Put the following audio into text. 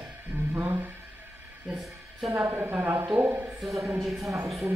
Mhm. Jest cena preparatu, co za tym idzie cena usługi.